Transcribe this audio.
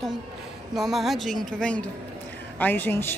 No amarradinho, tá vendo? Aí, gente,